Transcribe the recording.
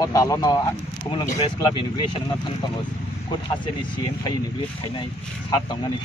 O talono Khumulwng Press Club inauguration wngna thang tongo. Khud hasteni CM phai inaugurate khainai sir tongnani.